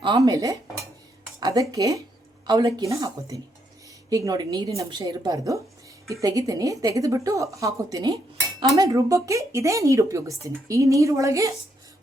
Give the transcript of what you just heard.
ಆಮೇಲೆ ಅದಕ್ಕೆ ಅವಲಕ್ಕಿನ ಹಾಕೋತೀನಿ. ಈಗ ನೋಡಿ, ನೀರಿನ ಅಂಶ ಇರಬಾರ್ದು. ಈಗ ತೆಗಿತೀನಿ, ತೆಗೆದುಬಿಟ್ಟು ಹಾಕೋತೀನಿ. ಆಮೇಲೆ ರುಬ್ಬಕ್ಕೆ ಇದೇ ನೀರು ಉಪಯೋಗಿಸ್ತೀನಿ. ಈ ನೀರೊಳಗೆ.